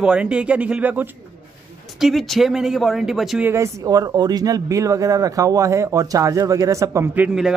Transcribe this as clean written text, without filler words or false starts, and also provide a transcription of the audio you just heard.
Warranty है क्या निखिल भैया कुछ? इसकी भी 6 महीने की वारंटी बची हुई है गाइस, और ओरिजिनल बिल वगैरह रखा हुआ है और चार्जर वगैरह सब कंप्लीट मिलेगा।